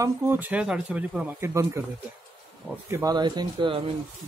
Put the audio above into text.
शाम को 6-6:30 बजे पूरा मार्केट बंद कर देते हैं और उसके बाद I think I mean.